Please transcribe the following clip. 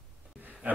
En